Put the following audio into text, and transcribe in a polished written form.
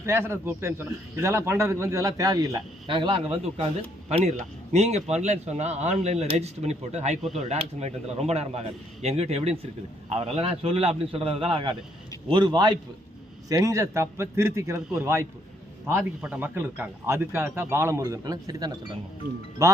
பேசுறது கூப்பிட்டேன்னு சொன்னால் இதெல்லாம் பண்ணுறதுக்கு வந்து இதெல்லாம் தேவையில்லை. நாங்களாம் அங்கே வந்து உட்காந்து பண்ணிடலாம். நீங்கள் பண்ணலன்னு சொன்னால் ஆன்லைனில் ரெஜிஸ்டர் பண்ணி போட்டு ஹைகோர்ட்டில் ஒரு டேரக்ஷன் வாங்கிட்டு வந்துடலாம். ரொம்ப நேரம் ஆகாது. எங்ககிட்ட எவிடன்ஸ் இருக்குது. அவரெல்லாம் நான் சொல்லல அப்படின்னு சொல்கிறது தான் ஆகாது. ஒரு வாய்ப்பு, செஞ்ச தப்பை திருத்திக்கிறதுக்கு ஒரு வாய்ப்பு. பாதிக்கப்பட்ட மக்கள் இருக்காங்க. அதுக்காகத்தான் பாலமுருகன் சரிதான் நான் சொல்கிறேன்.